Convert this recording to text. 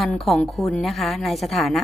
ของคุณนะคะ ในสถานะ